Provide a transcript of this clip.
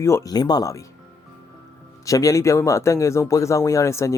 ပြီးတော့လင်းပလာပြီ။ချန်ပီယံလိပြိုင်ပွဲမှာအသက်ငယ်ဆုံးပွဲကစားခွင့်ရတဲ့စံချိန်။